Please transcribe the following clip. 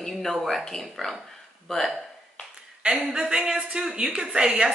You know where I came from. But, and the thing is too, you could say yes.